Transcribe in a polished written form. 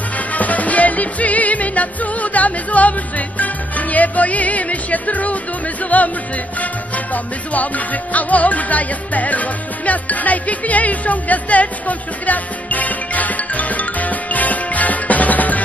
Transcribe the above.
Nie liczymy na cuda my z Łomży, nie boimy się trudu my z Łomży, bo my z Łomży, a Łomża jest perłą wśród miast, najpiękniejszą gwiazdeczką wśród gwiazd.